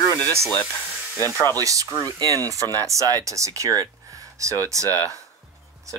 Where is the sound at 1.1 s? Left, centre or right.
Left.